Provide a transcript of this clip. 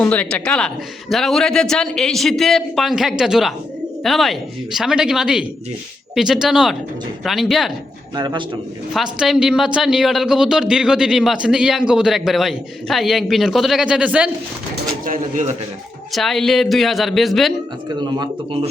সুন্দর একটা কালার। যারা উড়াইতে চান এই শীতে পাংখা একটা জোড়া, তাই না ভাই? সামনেটা কি মাদি? জি। পিছেরটা নর। জি। Running pair? না, এটা first time. First time ডিম বাচ্চা, নিউ আডাল কবুতর, দীর্ঘদিন ডিম বাচ্চা, ইয়াং কবুতর একবারে ভাই। হ্যাঁ, ইয়াং পিজন। কত টাকা চাইতেছেন? চাইলে 2000 টাকা। চাইলে 2000, বেচবেন? আজকে জন্য মাত্র 1500।